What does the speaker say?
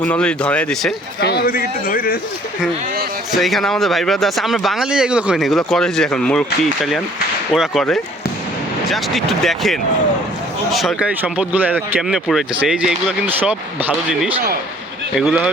Knowledge ধরাই দিছে। তো এখানে আমাদের ভাই ব্রাদার আছে, আমরা বাঙালি এগুলো করি না, এগুলো করে যে এখন মোরক্কি ইতালিয়ান ওরা করে। জাস্ট একটু দেখেন সরকারি সম্পদগুলো এরা কেমনে পুরাইতেছে। এই যে এগুলো কিন্তু সব ভালো জিনিস, এগুলো।